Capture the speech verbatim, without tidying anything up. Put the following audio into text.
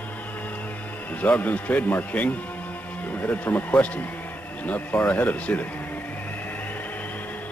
He's Ogden's trademark, King. Still headed for McQuestion. He's not far ahead of us either.